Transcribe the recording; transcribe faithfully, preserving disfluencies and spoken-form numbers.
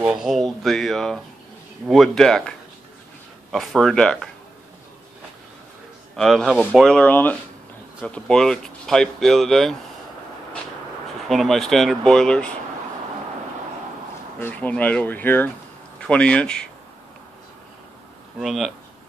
Will hold the uh, wood deck, a fir deck. Uh, it'll have a boiler on it. Got the boiler pipe the other day. This is one of my standard boilers. There's one right over here, twenty inch. Run that.